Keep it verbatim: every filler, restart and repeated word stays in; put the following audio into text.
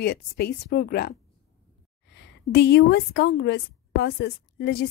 Space program. The U S Congress passes legislation.